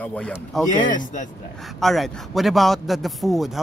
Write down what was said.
Kawayan. Okay. Yes, that's right. All right. What about the food?